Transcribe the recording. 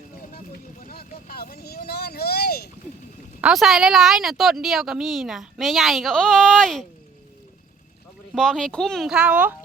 เอาใส่หลายๆนะ ต้นเดียวก็มีนะ แม่ใหญ่ก็โอ้ย บอกให้คุ้มเขา